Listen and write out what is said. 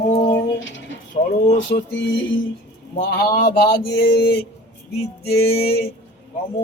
Saraswati মহাভাগে বিদ্যে।